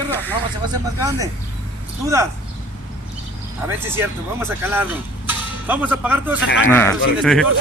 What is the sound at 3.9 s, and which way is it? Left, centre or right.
Speech, centre.